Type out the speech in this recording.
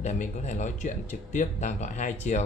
Để mình có thể nói chuyện trực tiếp, đàm thoại hai chiều.